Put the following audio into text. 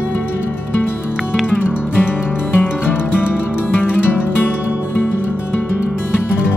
(no speech)